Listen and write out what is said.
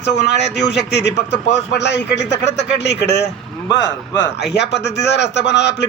उन्हाळ्यात येऊ शकते ती, फक्त पाऊस पडला इकडली तकडे तकडली इकडं. बर बर. ह्या पद्धतीचा रस्ता बनवला आपली.